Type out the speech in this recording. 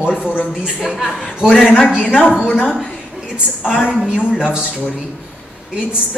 All four of these things. हो रहा है ना, ये ना, वो ना. It's our new love story. It's